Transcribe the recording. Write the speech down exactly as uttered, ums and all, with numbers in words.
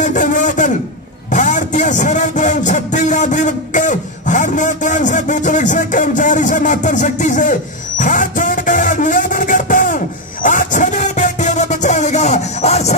निवेदन भारतीय सरल एवं शक्ति बिरादरी के हर नौजवान से, बुजुर्ग से, कर्मचारी से, मातृ शक्ति से हाथ जोड़कर निवेदन करता हूँ, आज सभी बेटियों को बचाने का आज।